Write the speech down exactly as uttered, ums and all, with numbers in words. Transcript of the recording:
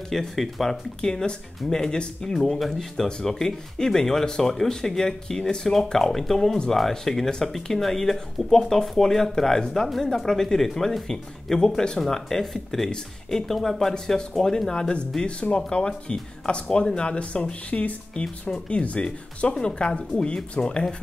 Aqui é feito para pequenas, médias e longas distâncias, ok? E bem, olha só, eu cheguei aqui nesse local, então vamos lá, cheguei nessa pequena ilha, o portal ficou ali atrás, dá, nem dá pra ver direito, mas enfim, eu vou pressionar F três, então vai aparecer as coordenadas desse local aqui. As coordenadas são X, Y e Z, só que no caso o Y é